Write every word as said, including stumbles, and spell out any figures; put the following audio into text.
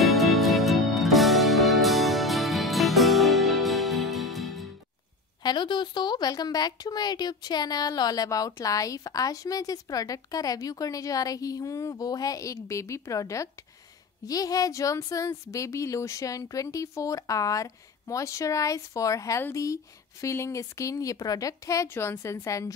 Hello दोस्तों, welcome back to my YouTube channel all about life. आज मैं जिस प्रोडक्ट का रिव्यू करने जा रही हूँ वो है एक बेबी प्रोडक्ट। ये है Johnson's baby lotion twenty four hour moisturize for healthy feeling skin. ये प्रोडक्ट है जॉनसन्स एंड।